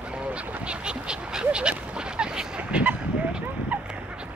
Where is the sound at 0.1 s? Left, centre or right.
Right.